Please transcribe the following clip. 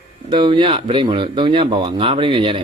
3ညဘရိတ်မလို့3ညပါဝါ5ဘရိတ်နဲ့ရိုက်လိုက်။